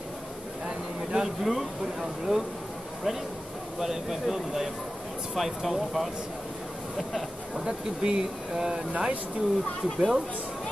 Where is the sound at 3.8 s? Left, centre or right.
Centre.